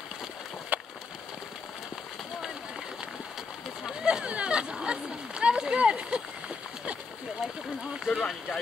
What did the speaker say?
That was good. Do you like it or not? Good run, you guys.